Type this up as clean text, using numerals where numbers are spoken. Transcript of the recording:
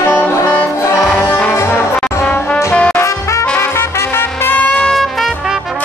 (no speech)